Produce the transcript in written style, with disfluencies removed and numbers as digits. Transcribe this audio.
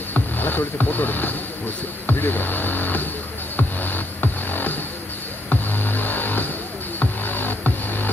வளைச்சு வளைச்சு ஃபோட்டோ எடுக்கணும், வீடியோகிராஃபர்.